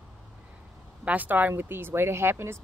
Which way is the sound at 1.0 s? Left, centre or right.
Centre.